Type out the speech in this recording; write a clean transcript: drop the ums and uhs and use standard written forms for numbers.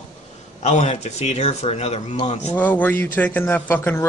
I won't have to feed her for another month. Whoa, where are you taking that fucking